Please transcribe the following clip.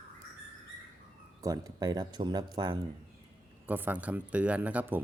ก่อนจะไปรับชมรับฟัง ก็ฟังคำเตือนนะครับผม